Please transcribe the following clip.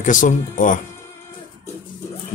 Aqui eu sou, ó.